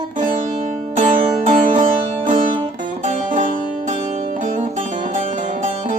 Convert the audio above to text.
(no speech)